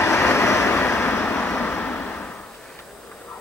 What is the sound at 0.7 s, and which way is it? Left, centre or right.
Vehicle, left.